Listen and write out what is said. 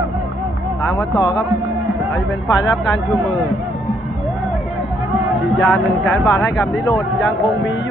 ตามกันต่อครับ อาจจะเป็นฝ่ายรับการชูมือ ฉีดยา100,000 บาทให้กับนิโรธยังคงมี